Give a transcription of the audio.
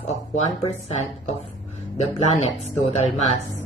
Of 1% of the planet's total mass.